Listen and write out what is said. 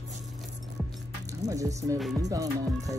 I'ma just smell it. You go on and taste.